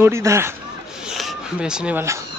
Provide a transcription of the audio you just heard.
और इधर बेचने वाला।